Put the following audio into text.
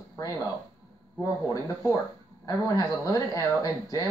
Supremo, who are holding the fort. Everyone has unlimited ammo and damage.